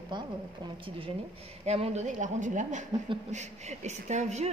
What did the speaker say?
Pain pour mon petit déjeuner. Et à un moment donné, il a rendu l'âme. Et c'était un vieux.